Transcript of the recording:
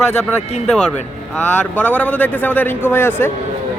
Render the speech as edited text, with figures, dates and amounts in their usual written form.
Price আপনারা কিনতে পারবেন। আর বরাবরের মতো দেখতেছি আমাদের রিঙ্কু ভাই আছে।